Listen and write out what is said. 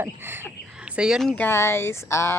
So yun guys,